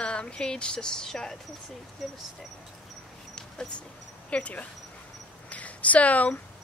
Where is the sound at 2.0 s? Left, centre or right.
Centre.